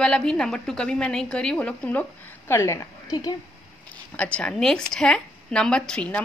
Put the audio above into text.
वाला भी नंबर 2 का भी मैं नहीं करी, वो लोग तुम लोग कर लेना, ठीक है। अच्छा, नेक्स्ट है नंबर 3।